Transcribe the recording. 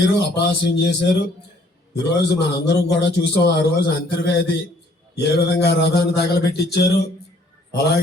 అపహాస్యం చేశారు. ఈరోజు మనందరం కూడా చూసాం ఆ రోజు అంతర్వేది ఏ విధంగా రథాన్ని తగలబెట్టించారు. అలాగే.